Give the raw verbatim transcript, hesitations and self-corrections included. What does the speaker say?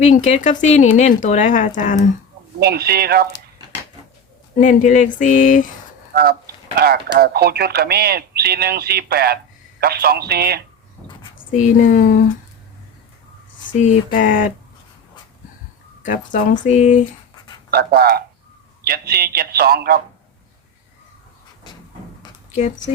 วิ่งเกตกับซี่นี่เน้นตัวได้ค่ะอาจารย์ เน้นสี่ครับ เน้นที่เลขสี่ ครับอ่าอ่าคู่ชุดก็มีสี่หนึ่งสี่แปดกับสองสี่ สี่หนึ่งสี่แปดกับสองสี่ แล้วก็เจ็ดสี่เจ็ดสองครับ เจ็ดสี่